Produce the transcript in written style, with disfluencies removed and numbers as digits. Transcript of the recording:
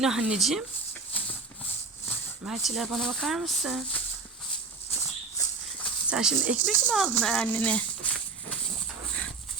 Ne anneciğim? Mertçiler, bana bakar mısın? Sen şimdi ekmek mi aldın annene?